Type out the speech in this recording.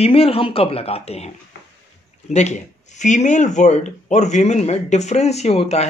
Female हम कब लगाते हैं? देखिए, फीमेल वर्ड और वीमेन में डिफरेंस ये होता है।